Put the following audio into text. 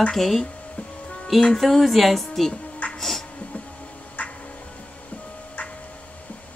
Okay. Enthusiastic.